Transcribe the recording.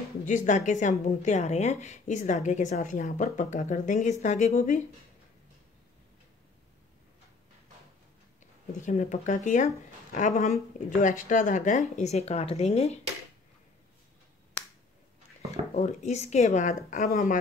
जिस धागे से हम बुनते आ रहे हैं इस धागे के साथ यहाँ पर पक्का कर देंगे इस धागे को भी। देखिए हमने पक्का किया। अब हम जो एक्स्ट्रा धागा है इसे काट देंगे और इसके बाद अब हम।